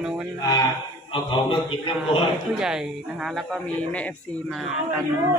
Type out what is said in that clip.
นู้น เอาเขามากินน้ำ มีผู้ใหญ่นะคะ แล้วก็มีแม่ FC มากัน